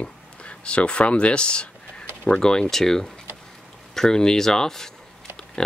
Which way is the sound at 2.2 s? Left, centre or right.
Centre.